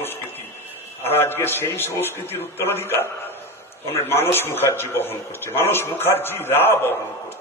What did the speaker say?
সংস্কৃতি। আর আজকে সেই সংস্কৃতির উত্তরাধিকার কমরেড মানস মুখার্জি বহন করছে, মানস মুখার্জিরা বহন করছে।